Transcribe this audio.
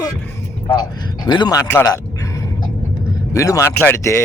వీళ్ళు మాట్లాడాలి. వీళ్ళు మాట్లాడితే.